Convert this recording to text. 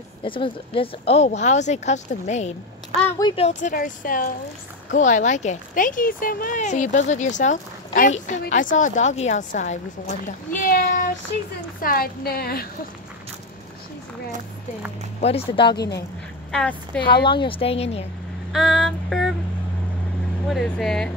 This one's this. Oh, how is it custom made? We built it ourselves. Cool, I like it. Thank you so much. So you built it yourself? Yep, so we I saw a doggy outside before one dog. Yeah, she's inside now. She's resting. What is the doggy name? Aspen. How long you're staying in here? For, what is it?